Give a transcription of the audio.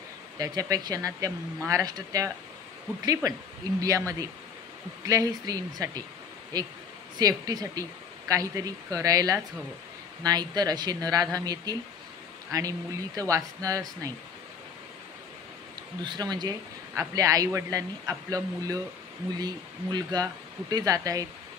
त्याच्यापेक्षा ना त्या महाराष्ट्रात त्या कुठली पण इंडियामध्ये कुठल्याही स्त्रींसाठी एक सेफ्टीसाठी काहीतरी करायलाच हवं, नाहीतर असे नराधम येतील आणि मुली तर वाचणारच नाही. दुसरं म्हणजे आपल्या आईवडिलांनी आपलं मुलं, मुली, मुलगा कुठे जात आहेत.